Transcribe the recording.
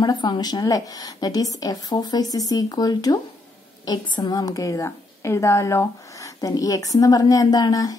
നമ്മുടെ ഫംഗ്ഷൻ അല്ലേ? That is f of x is equal to x എന്ന് നമുക്ക് എഴുതാമല്ലോ. Then ഈ എക്സ് എന്ന് പറഞ്ഞാൽ എന്താണ്?